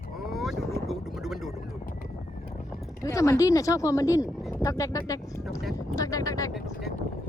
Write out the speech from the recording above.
โอ้ยดูดูดูดูมันดูมันดูดดูมันดูด เฮ้ยแต่มันดิ้นนะชอบความมันดิ้นดักแดกดักแดก ดอกแดก ดักแดกดักแดก ดอกแดก